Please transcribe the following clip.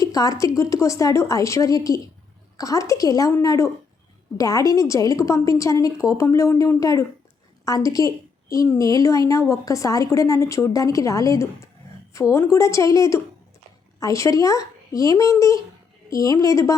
కార్తిక్ గుర్తుకొస్తాడు ఐశ్వర్యకి. కార్తిక్ ఎలా ఉన్నాడో? డాడీని జైలుకు పంపించానని కోపంలో ఉండి ఉంటాడు. అందుకే ఈ నేళ్ళు అయినా ఒక్కసారి కూడా నన్ను చూడ్డానికి రాలేదు, ఫోన్ కూడా చేయలేదు. ఐశ్వర్య ఏమైంది? ఏం లేదు.